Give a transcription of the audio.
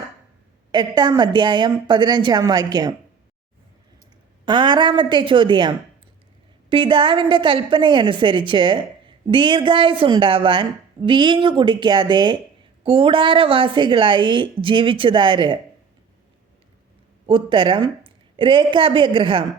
8-ാം അധ്യായം 15-ാം വാക്യം. ആറാമത്തെ ചോദ്യം: പിതാവിന്റെ കൽപ്പനയനുസരിച്ച് ദീർഘായുസുണ്ടാവാൻ വീഞ്ഞു കുടിക്കാതെ കൂടാരവാസികളായി ജീവിച്ചതാര്? ഉത്തരം: രേഖാബ്യഗൃഹം.